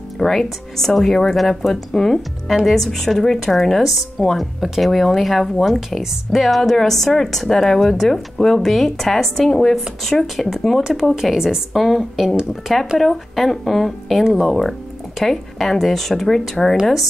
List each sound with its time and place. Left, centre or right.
0.2 s a woman's voice: centre
10.8 s a woman's voice: centre
11.7 s a woman's voice: centre
14.2 s a woman's voice: centre
14.5 s speech: centre